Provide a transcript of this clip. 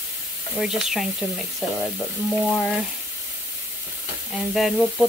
We're just trying to mix it a little bit more. And then we'll put